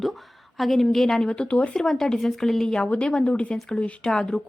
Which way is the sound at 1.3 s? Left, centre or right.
Left.